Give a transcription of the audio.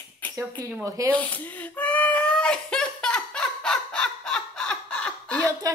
Seu filho morreu? E eu tô